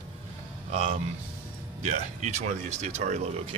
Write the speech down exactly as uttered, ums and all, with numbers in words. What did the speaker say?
Um, yeah, each one of these, the Atari logo came.